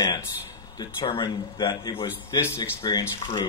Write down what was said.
Determined that it was this experienced crew.